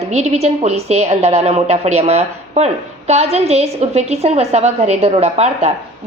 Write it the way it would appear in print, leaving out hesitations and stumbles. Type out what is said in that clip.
B division પોલીસે અંદાડાના મોટા ફળિયામાં પણ કાજલ જયેશ ઉર્ફે કિશન વસાવા ઘરે દરોડા પાડતા.